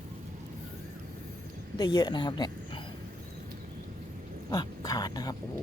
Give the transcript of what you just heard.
ได้เยอะนะครับเนี่ย อ่ะขาดนะครับโอ้